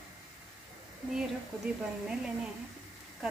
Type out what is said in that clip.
ನೀರು ಕುದಿ ಬಂದ ಮೇಲೇ.